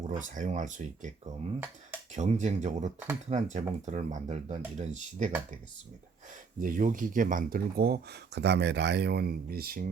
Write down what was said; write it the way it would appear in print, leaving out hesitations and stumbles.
사용할 수 있게끔 경쟁적으로 튼튼한 재봉틀을 만들던 이런 시대가 되겠습니다. 이제 요 기계 만들고 그 다음에 라이온 미싱.